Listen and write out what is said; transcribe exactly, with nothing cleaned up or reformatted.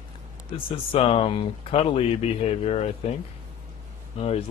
This is some cuddly behavior, I think. Oh, he's